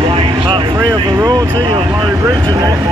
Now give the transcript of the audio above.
Part 3 of the royalty of Murray Bridge and the